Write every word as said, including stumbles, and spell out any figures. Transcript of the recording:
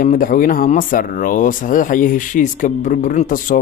Madaxweynaha Masar oo saxiixaya heshiiska burburinta.